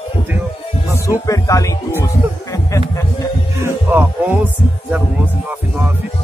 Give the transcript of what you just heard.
Super talentoso. Ó, 11 011 99.